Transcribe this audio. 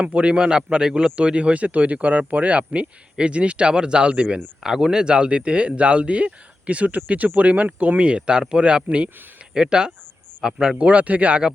পরিমাণ আপনার এগুলো তৈরি হয়েছে। তৈরি করার পরে আপনি এই জিনিসটা আবার জাল দিবেন, আগুনে জাল দিয়ে কিছু কিছু পরিমাণ কমিয়ে তারপরে আপনি এটা আপনার গোড়া থেকে আগা।